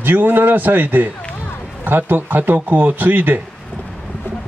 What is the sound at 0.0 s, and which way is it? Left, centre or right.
A man's voice, right.